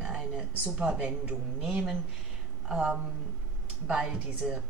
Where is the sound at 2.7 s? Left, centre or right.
Centre.